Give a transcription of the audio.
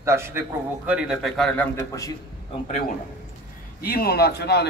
Dar și de provocările pe care le-am depășit împreună. Imnul național.